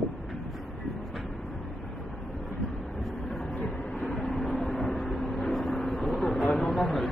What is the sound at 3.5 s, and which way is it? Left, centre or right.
Vehicle, left.